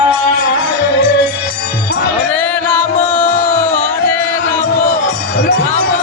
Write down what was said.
Hare Ram Hare Ram Ram.